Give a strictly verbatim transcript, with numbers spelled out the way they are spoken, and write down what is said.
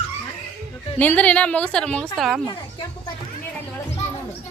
ನಿಂದ್ರಿನ ಮುಗಿಸ್ತಾರ ಮುಗಿಸ್ತಾಳ ಅಮ್ಮ.